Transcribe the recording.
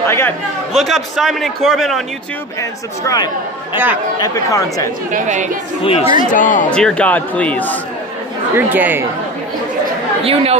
Look up Simon and Corbin on YouTube and subscribe. Epic, epic content. No thanks. Please. You're dumb. Dear God, please. You're gay. You know.